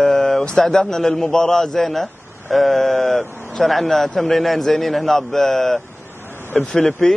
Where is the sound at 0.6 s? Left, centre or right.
Centre.